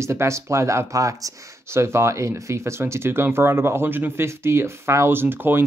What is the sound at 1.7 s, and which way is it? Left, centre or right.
Speech, right.